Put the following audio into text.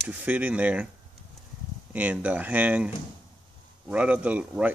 to fit in there and hang right at the right